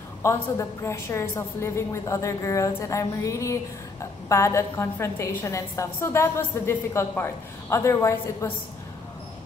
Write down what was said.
Also the pressures of living with other girls, and I'm really bad at confrontation and stuff. So that was the difficult part. Otherwise, it was